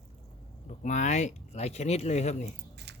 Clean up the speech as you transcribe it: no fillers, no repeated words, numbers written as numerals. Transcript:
ดอกไม้หลายชนิดเลยครับนี่